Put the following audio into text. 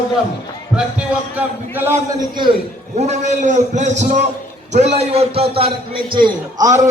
ప్రతి ఒక్క వికలాంగునికి 3000 ప్లేస్ లో జూలై 1వ తారీఖు నుంచి 6.